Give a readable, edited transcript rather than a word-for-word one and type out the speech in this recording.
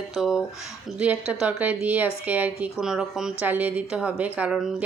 তো দুই একটা তরকারি দিয়ে আজকে আর কি কোনো রকম চালিয়ে দিতে হবে, কারণ।